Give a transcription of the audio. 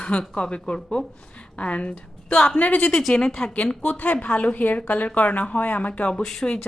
কবে করব। অ্যান্ড তো আপনারা যদি জেনে থাকেন কোথায় ভালো হেয়ার কালার করানো হয়, আমাকে অবশ্যই।